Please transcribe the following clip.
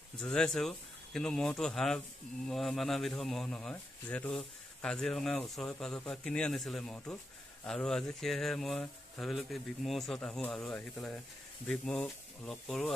যুঁজাইছেও, কিন্তু ম'হটো হাৰ মানা বিধৰ ম'হ নহয়, যিহেতু কাজিৰঙা ওচৰে পাঁজৰৰ পৰা কিনি আনিছিলে ম'হটো। আৰু আজি সেয়েহে মই ভাবিলোঁ কি বিগ ম'হৰ ওচৰত আহোঁ আৰু আহি পেলাই বিগ ম'হ লগ কৰোঁ।